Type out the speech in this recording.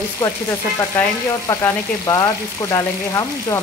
इसको अच्छी तरह से पकाएंगे और पकाने के बाद इसको डालेंगे हम जो।